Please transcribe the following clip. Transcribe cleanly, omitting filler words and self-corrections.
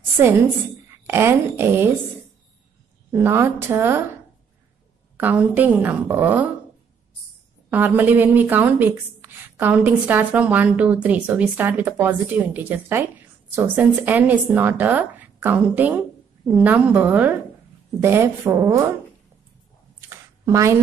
Since n is not a counting number, normally when we count, counting starts from 1, 2, 3. So we start with the positive integers, right? So since n is not a counting number, therefore minus